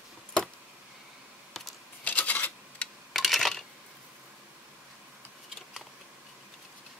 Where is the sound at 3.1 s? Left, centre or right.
Centre.